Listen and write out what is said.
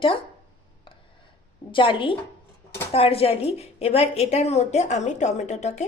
জালি, তার জালি। এবার এটার মধ্যে আমি টমেটোটাকে